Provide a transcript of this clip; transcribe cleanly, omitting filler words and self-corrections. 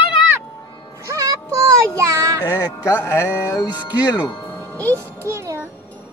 Raposa. É o esquilo. Esquilo.